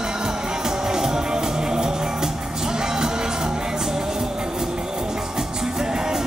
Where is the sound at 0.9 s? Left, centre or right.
Centre.